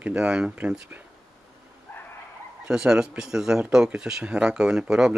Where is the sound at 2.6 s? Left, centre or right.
Centre.